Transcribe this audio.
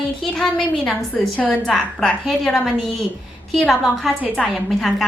ที่ท่านไม่มีหนังสือเชิญจากประเทศเยอรมนี ที่รับรองค่าใช้จ่ายอย่างเป็นทางการ